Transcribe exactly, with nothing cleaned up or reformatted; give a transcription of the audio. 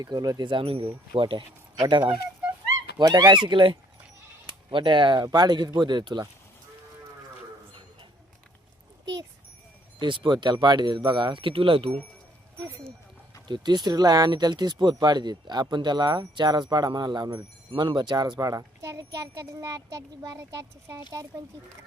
शिकवलं ते जाणून घेऊ. वाट्या वाट्या थांब. वाट्या काय शिकलंय? वाट्या पाडे किती पोत देत तुला? तीस. तीस पोत त्याला पाडे देत. बघा, कितवीला आहे तू? तिसरी. तो तिसरीला आहे आणि त्याला तीस पोत पाडे देत. आपण त्याला चारच पाडा म्हणायला लावणार आहेत. मनभर चारच पाडा. चार चार चार आठ, चार बारा, चार सहा, चार पंचवीस.